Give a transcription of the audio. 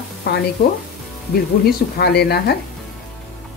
पानी को बिल्कुल ही सुखा लेना है।